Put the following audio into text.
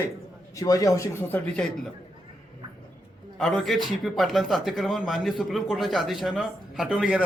Shivaji housing सोसायटीच्या इथलं advocate CP पाटलांचं अतिक्रमण माननीय सुप्रीम कोर्टाच्या आदेशानं हटवलं गेलं.